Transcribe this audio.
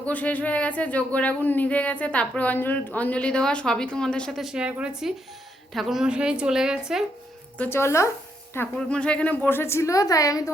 যজ্ঞ শেষ হয়ে গেছে, যজ্ঞর আগুন নিভে গেছে, তারপরে অঞ্জলি দেওয়া সবই তোমাদের সাথে শেয়ার করেছি। ঠাকুরমশাই চলে গেছে। তো চলো, ঠাকুরমশাই এখানে বসেছিল, তাই আমি।